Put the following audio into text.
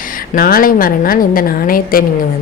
நாளை மறுநாள் இந்த நாணயத்தை நீங்கள்